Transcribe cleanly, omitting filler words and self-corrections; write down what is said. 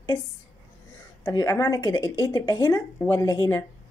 S. طب يبقى معنى كده ال A تبقى هنا ولا هنا؟